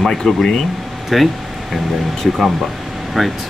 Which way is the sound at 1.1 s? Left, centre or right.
Centre.